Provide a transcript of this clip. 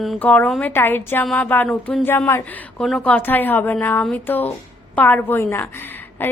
গরমে টাইট জামা বা নতুন জামার কোনো কথাই হবে না, আমি তো পারবোই না। আর।